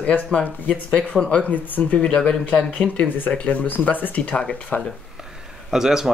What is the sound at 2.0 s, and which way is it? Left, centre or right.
Speech, centre.